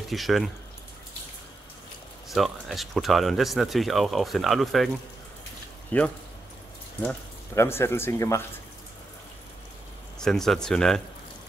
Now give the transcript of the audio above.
Richtig schön. So, echt brutal. Und das natürlich auch auf den Alufelgen. Hier, ne? Bremssättel sind gemacht. Sensationell.